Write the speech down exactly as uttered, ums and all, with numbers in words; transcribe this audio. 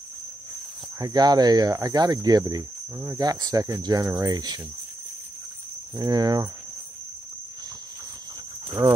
I got a, uh, I got a Gibbity. I got second generation. Yeah. Girl.